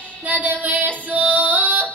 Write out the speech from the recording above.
Над високим.